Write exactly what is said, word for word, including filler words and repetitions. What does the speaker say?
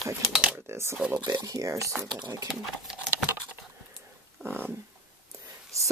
I can lower this a little bit here so that I can, um,